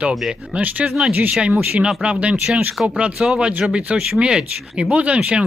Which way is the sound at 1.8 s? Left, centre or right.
Centre.